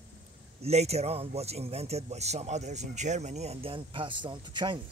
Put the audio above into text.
Later on was invented by some others in Germany and then passed on to Chinese.